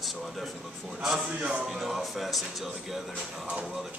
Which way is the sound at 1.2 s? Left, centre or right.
Centre.